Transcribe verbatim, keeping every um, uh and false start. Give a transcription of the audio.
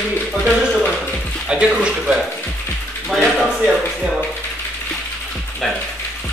Покажи, что там. А где кружка твоя? Моя там сверху, слева. Дай.